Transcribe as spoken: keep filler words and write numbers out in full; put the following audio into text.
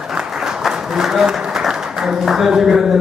ما تنساش.